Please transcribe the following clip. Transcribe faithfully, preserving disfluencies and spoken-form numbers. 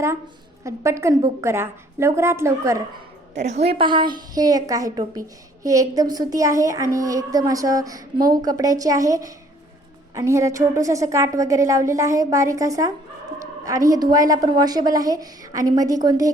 पटकन बुक करा, लवकरात लवकर. तर होय पहा, हे एक आहे टोपी. हे एकदम सुती आहे आणि एकदम असं मऊ कपड्याची आहे आणि ह्याला छोटूसं असं काट वगैरे लावलेला आहे बारीक असा आणि हे धुवायला पण वॉशेबल आहे आणि मध्ये कोणतेही.